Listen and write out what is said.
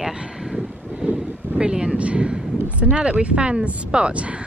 Yeah, brilliant. So now that we've found the spot,